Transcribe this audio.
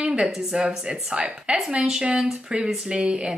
That deserves its hype. As mentioned previously in